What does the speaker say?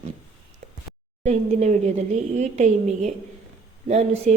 ಹಿಂದಿನ ವಿಡಿಯೋದಲ್ಲಿ ಈ ಟೈಮಿಗೆ ನಾನು.